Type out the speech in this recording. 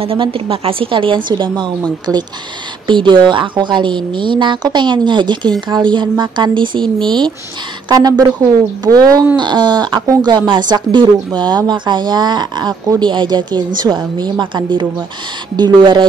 Teman-teman, terima kasih kalian sudah mau mengklik video aku kali ini. Nah, aku pengen ngajakin kalian makan di sini karena berhubung aku nggak masak di rumah, makanya aku diajakin suami makan di rumah, di luar.